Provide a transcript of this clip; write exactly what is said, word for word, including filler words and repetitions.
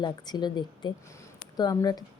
লাগছিল দেখতে। তো আমরা।